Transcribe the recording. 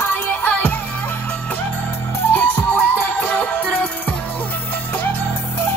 Oh yeah, oh yeah. Hit you with that do do do.